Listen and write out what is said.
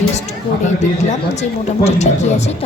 Test করে দেখলাম যে মোটামুটি ঠিকই আছে।